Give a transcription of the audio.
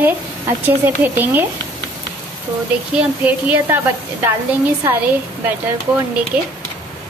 है, अच्छे से फेंटेंगे। तो देखिए हम फेंट लिया था, अब डाल देंगे सारे बैटर को अंडे के।